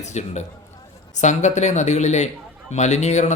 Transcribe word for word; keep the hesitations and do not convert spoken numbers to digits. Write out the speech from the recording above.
വികസിച്ചിട്ടുണ്ട്. സംഘത്തിലെ നദികളിലെ മലിനീകരണ.